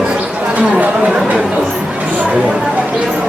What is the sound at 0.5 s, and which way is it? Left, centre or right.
Speech, right.